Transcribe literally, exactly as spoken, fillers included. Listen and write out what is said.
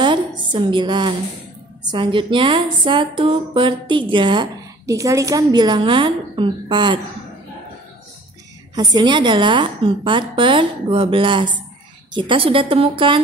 sembilan. Selanjutnya satu per tiga dikalikan bilangan empat. Hasilnya adalah empat per dua belas. Kita sudah temukan.